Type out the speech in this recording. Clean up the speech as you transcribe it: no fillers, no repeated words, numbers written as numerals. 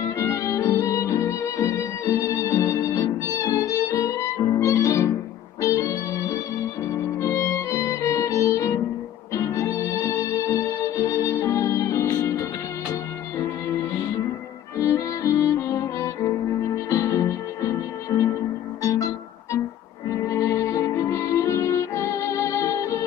(no speech)